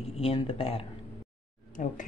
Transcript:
In the batter. Okay.